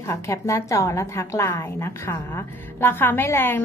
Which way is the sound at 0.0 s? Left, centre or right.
Centre.